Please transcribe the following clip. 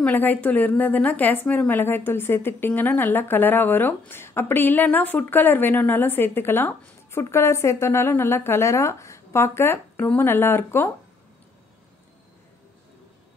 மிளகாய்த்தூள் இருந்ததுன்னா காஷ்மீர் மிளகாய்த்தூள் சேர்த்துக்கிட்டிங்கன்னா நல்லா கலராக வரும். அப்படி இல்லைன்னா ஃபுட் கலர் வேணும்னாலும் சேர்த்துக்கலாம். ஃபுட் கலர் சேர்த்தோன்னாலும் நல்லா கலராக பார்க்க ரொம்ப நல்லாயிருக்கும்.